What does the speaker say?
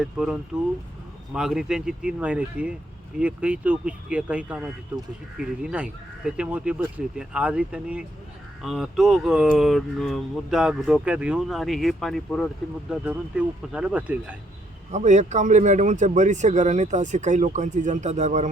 परंतु मागणी त्यांची 3 महिन्याची आहे. एकही चौकशी, एकाही कामाची चौकशी केलेली नाही, त्याच्यामुळे ते बसले होते. आजही त्यांनी तो मुद्दा डोक्यात घेऊन आणि हे पाणी पुरवठ्याचे मुद्दा धरून ते उपोषणाला बसलेले आहे. हा, एक कांबळे मॅडमच्या बरीचशे घराणे तर असे काही लोकांची जनता दरबार.